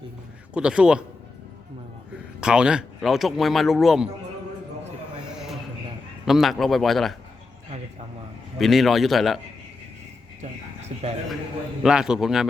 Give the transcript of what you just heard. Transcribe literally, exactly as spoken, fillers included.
คู่ต่อสู้อะ เข่านะ เราชกมวยมารวมๆน้ำหนักเราบ่อยๆเท่าไหร่ ห้าสิบสามมา ปีนี้เราอายุเท่าไหร่แล้ว จะสิบแปด ล่าสุดผลงาน